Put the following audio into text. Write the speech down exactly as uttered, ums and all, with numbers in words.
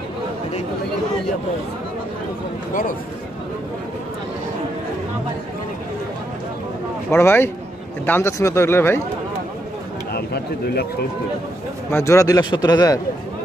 বড় ভাই, দাম চাচ্ছেন কত এগুলোর ভাই? দাম চাচ্ছি দুই লাখ সত্তর। মানে জোড়া দুই লাখ সত্তর হাজার।